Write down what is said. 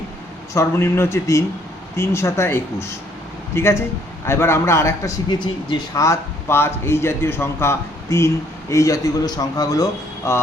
সর্বনিম্ন হচ্ছে 3, 3 সাতা 21, ঠিক আছে। এবার আমরা আর একটা শিখেছি যে 7, 5 এই জাতীয় সংখ্যা, 3 এই জাতীয়গুলো সংখ্যাগুলো।